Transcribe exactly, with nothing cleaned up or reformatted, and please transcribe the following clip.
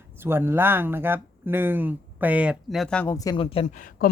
ส่วนล่างนะครับหนึ่งแปดแนวทางของเซียนขอนแก่นก็